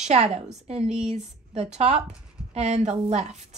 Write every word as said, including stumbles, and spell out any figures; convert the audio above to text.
Shadows in these, the top and the left.